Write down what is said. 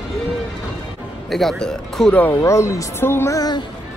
They got the Kudo Rollies too, man.